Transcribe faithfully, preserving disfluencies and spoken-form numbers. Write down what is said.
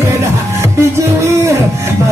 Beda dijiwir.